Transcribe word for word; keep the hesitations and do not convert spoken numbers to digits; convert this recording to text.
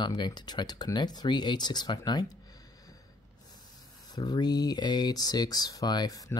I'm going to try to connect three eight six five nine. three eight six five nine.